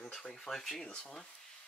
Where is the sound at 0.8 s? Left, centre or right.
Left.